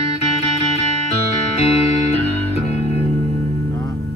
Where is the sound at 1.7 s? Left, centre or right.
Centre.